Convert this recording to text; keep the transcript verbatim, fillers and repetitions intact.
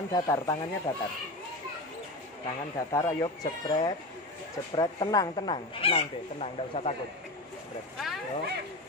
Datar, tangannya datar. Tangan datar, ayo jepret, jepret, tenang, tenang, tenang deh, tenang, enggak usah takut. Jepret. Yo.